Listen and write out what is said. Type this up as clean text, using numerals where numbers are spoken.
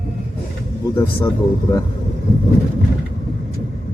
Буде все добре.